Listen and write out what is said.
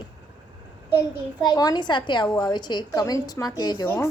25. કોની સાથે આવું આવે છે, કમેન્ટ્સમાં કહેજો હો.